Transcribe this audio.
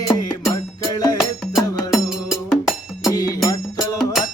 ಮಕ್ಕಳ ಹೆತ್ತವರು. ಈ ಮಕ್ಕಳು.